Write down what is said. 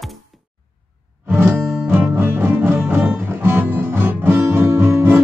(no speech)